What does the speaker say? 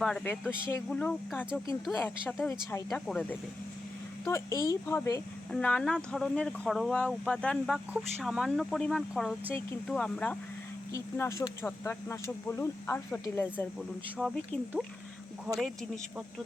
পারবে, তো সেগুলো কাজও কিন্তু একসাথে ওই ছাইটা করে দেবে। তো এইভাবে নানা ধরনের ঘরোয়া উপাদান বা খুব সামান্য পরিমাণ খরচেই কিন্তু আমরা কীটনাশক, ছত্রাকনাশক বলুন আর ফার্টিলাইজার বলুন, সবই কিন্তু ঘরের জিনিসপত্র।